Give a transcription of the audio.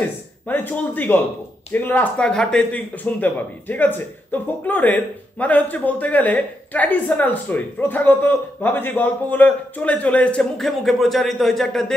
মানে চলতি গল্প, যেগুলো রাস্তাঘাটে তুই শুনতে পাবি, ঠিক আছে? তো ফোকলোরের মানে হচ্ছে বলতে গেলে ট্র্যাডিশনাল স্টোরি, প্রথাগতভাবে যে গল্পগুলো চলে চলে এসেছে, মুখে মুখে প্রচারিত হয়েছে, একটা।